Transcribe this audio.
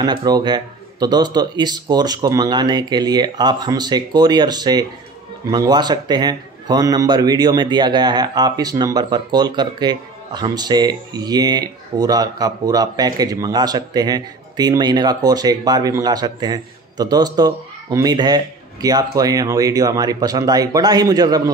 भयानक रोग है। तो दोस्तों, इस कोर्स को मंगाने के लिए आप हमसे कोरियर से मंगवा सकते हैं। Phone number video में दिया गया है, आप इस नंबर पर कॉल करके हमसे ये पूरा का पूरा पैकेज मंगा सकते हैं। 3 महीने का कोर्स एक बार भी मंगा सकते हैं। तो दोस्तों, उम्मीद है कि आपको यह वीडियो हमारी पसंद आई। बड़ा ही मुजर्रब।